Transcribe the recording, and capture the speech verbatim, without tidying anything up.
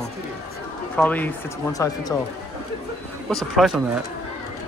Probably fits one size fits all. What's the price on that?